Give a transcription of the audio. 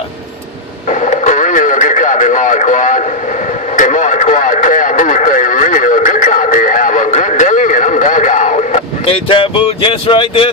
Real good copy, Mod Squad. The Mod Squad Taboo say real good copy. Have a good day, and I'm back out. Hey, Taboo, just right there.